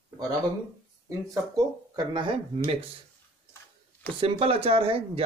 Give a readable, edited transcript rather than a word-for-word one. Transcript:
और अब हम इन सबको करना है मिक्स। तो सिंपल अचार है।